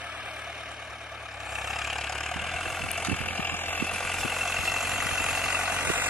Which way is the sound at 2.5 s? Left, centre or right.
Centre.